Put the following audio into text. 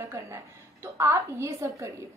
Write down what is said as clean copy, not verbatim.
करना है, तो आप ये सब करिए।